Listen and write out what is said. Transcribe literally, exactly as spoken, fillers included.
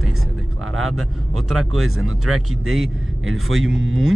Potência declarada. Outra coisa, no track day ele foi muito